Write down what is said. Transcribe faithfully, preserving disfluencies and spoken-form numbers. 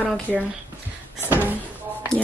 I don't care. So, yeah.